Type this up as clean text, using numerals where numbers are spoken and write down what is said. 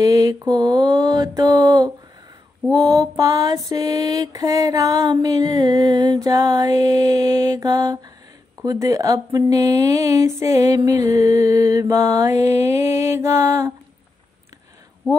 देखो तो वो पास खरा मिल जाएगा, खुद अपने से मिलवाएगा। वो।